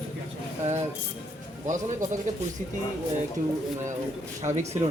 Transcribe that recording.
বলা চলে গতকালকে পরিস্থিতি একটু স্বাভাবিক ছিল।